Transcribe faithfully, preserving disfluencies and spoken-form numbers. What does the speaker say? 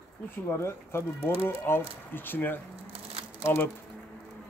Bu suları tabi boru alt içine alıp.